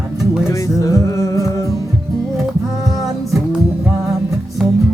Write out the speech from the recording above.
ช่วยเสริมผู้พานสู่ความสม